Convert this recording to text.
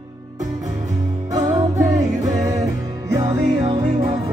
Oh baby, you're the only one.